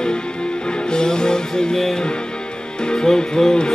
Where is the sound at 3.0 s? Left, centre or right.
Centre.